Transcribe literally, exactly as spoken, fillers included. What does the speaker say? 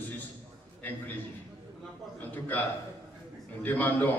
Inclusif. En tout cas, nous demandons.